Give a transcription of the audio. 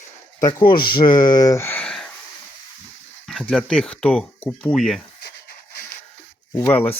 Також для тих, хто купує у Велес.